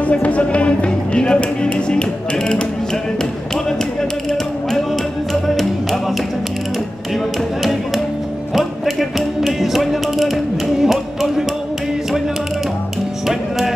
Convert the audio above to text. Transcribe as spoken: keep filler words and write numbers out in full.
Il a permis les civils, il a voulu s'arrêter. On a dit qu'elle devient long, elle va de sa famille. Avant que ça vienne, il va peut-être arriver. On ta capine, soigne la mandoline, on ton jumon, soigne la mandoline, soigne la.